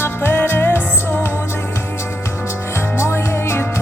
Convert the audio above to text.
Пересуди моєї.